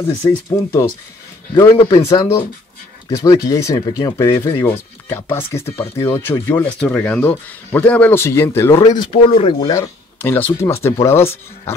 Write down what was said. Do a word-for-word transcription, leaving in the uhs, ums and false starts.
De seis puntos. Yo vengo pensando, después de que ya hice mi pequeño P D F, digo, capaz que este partido ocho yo la estoy regando. Volteen a ver lo siguiente, los Raiders por lo regular en las últimas temporadas.